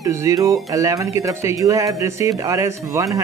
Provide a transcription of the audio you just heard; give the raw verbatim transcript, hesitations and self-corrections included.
Zero eleven की तरफ से you have received R S one.